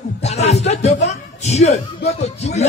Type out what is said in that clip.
Parce que devant Dieu,